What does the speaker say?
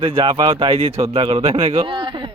যা পাও তাই দিয়ে শ্রদ্ধা করো, তাই না গো?